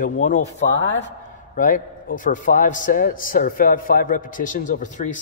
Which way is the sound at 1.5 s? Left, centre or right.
Left.